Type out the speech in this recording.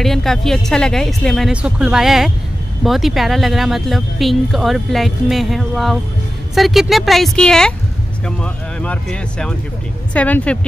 Cardigan काफ़ी अच्छा लगा है, इसलिए मैंने इसको खुलवाया है। बहुत ही प्यारा लग रहा है, मतलब पिंक और ब्लैक में है। वाह सर, कितने प्राइस की है? इसका MRP है 750। 750।